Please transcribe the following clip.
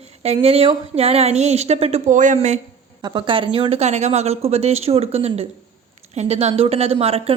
എങ്ങനെയോ ഞാൻ അനിയെ ഇഷ്ടപ്പെട്ടു പോയമ്മേ. അപ്പോൾ കരഞ്ഞുകൊണ്ട് കനക മകൾക്ക് ഉപദേശിച്ചു കൊടുക്കുന്നുണ്ട്, എന്റെ നന്ദൂട്ടൻ അത് മറക്കണം.